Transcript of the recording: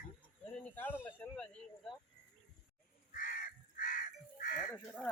సరే, నీ కాడల్లో చిన్నది.